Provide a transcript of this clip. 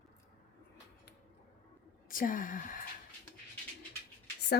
자,